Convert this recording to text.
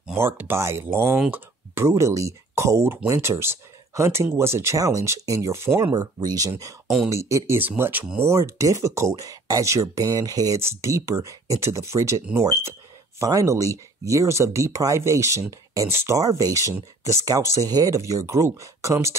marked by long, brutally cold winters. Hunting was a challenge in your former region, only it is much more difficult as your band heads deeper into the frigid north. Finally, years of deprivation and starvation, the scouts ahead of your group comes